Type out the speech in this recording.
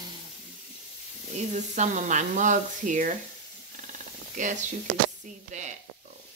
These are some of my mugs here. I guess you can see that.